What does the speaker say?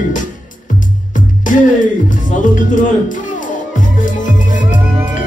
Yay! Salud tuturor!